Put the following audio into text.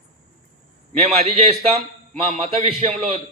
మేము అది చేస్తాం, మా మత విషయంలో.